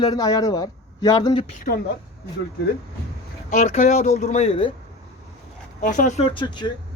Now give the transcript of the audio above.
Ayarı var. Yardımcı pistonlar hidroliklerin. Arka yağ doldurma yeri. Asansör çeki.